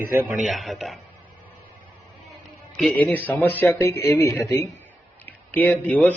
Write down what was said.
વિશે ભણ્યા હતા કે એની સમસ્યા કંઈક એવી હતી કે દિવસ.